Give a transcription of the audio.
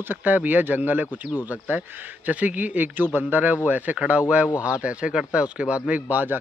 हो सकता है भैया जंगल है, कुछ भी हो सकता है। जैसे कि एक जो बंदर है वो ऐसे खड़ा हुआ है, वो हाथ ऐसे करता है, उसके बाद में एक बाज।